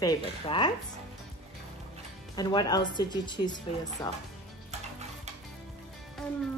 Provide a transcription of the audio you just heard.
Favorite, right? And what else did you choose for yourself?